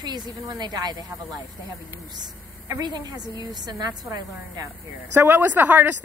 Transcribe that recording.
Trees, even when they die, they have a life. They have a use. Everything has a use, and that's what I learned out here. So what was the hardest